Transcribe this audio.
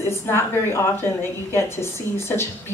It's not very often that you get to see such